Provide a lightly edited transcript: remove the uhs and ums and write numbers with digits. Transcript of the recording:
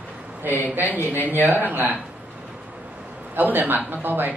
Thì các anh chị nên nhớ rằng là ống tĩnh mạch nó có vai.